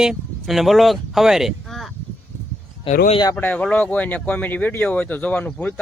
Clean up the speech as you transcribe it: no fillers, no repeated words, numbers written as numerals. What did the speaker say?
અને વ્લોગ સવારે. રોજ આપણે વ્લોગ હોય ને કોમેડી વિડીયો હોય તો જોવાનું ભૂલતા.